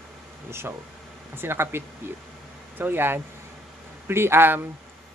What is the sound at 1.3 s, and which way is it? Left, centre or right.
Speech, right.